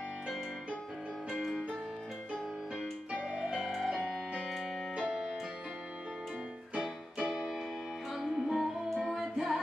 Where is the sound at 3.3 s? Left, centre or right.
Centre.